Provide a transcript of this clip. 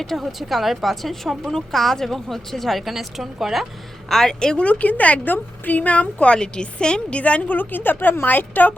এটা হচ্ছে কালার পাচ্ছেন, সম্পূর্ণ কাজ এবং হচ্ছে ঝাড়খান স্টোন করা। আর এগুলো কিন্তু একদম premium quality, same ডিজাইনগুলো কিন্তু আপনারা মাইটটাও।